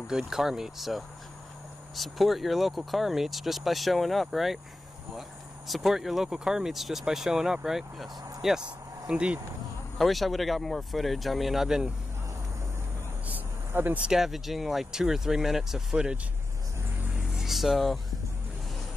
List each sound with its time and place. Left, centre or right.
0.0 s speech: centre
5.7 s speech: centre
9.9 s speech: centre
13.3 s a sound: right
14.0 s speech: centre
17.4 s speech: centre